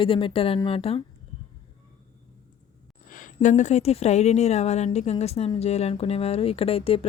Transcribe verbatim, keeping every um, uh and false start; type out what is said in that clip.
పెట్టాలన్నమాట. గంగకైతే ఫ్రైడేనే రావాలండి గంగ స్నానం చేయాలనుకునేవారు. ఇక్కడైతే.